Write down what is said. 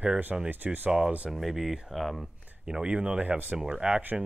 Comparison on these two saws, and maybe, you know, even though they have similar action.